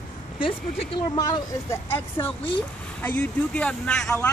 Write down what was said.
This particular model is the XLE, and you do get a lot